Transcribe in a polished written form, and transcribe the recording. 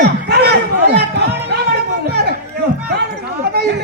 காலடி முதல்ல. காலடி முதல்ல.